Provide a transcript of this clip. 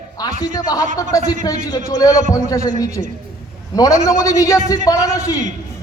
80-তে 72টা seat পেয়েছিল, চলে এলো 50-এর নিচে। নরেন্দ্র মোদী নিজের সিট বারাণসী।